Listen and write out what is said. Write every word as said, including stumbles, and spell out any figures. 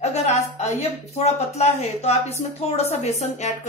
अगर आ, ये थोड़ा पतला है तो आप इसमें थोड़ा सा बेसन ऐड कर।